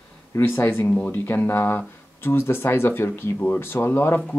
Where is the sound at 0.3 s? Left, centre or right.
Left.